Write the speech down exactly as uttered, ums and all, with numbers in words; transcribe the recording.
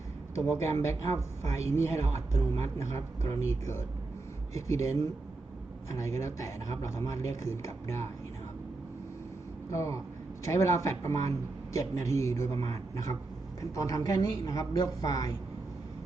ตัวโปรแกรม Backup ไฟล์ I M I ให้เราอัตโนมัตินะครับ กรณีเกิด Accident อะไรก็แล้วแต่นะครับ เราสามารถเรียกคืนกลับได้นะครับ ก็ใช้เวลาแฟลชประมาณ เจ็ด นาทีโดยประมาณนะครับขั้นตอนทำแค่นี้นะครับ เลือกไฟล์